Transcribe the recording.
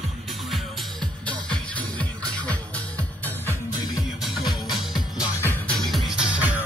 Underground, dark beats when we in control. Boom, boom, baby, here we go. Locked in, we raise the sound.